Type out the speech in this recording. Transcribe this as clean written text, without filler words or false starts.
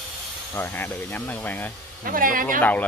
Rồi hạ được cái nhánh này các bạn ơi. Lúc đầu là.